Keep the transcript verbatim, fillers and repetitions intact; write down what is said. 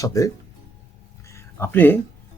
সাথে আপনি।